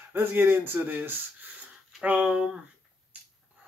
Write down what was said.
Let's get into this.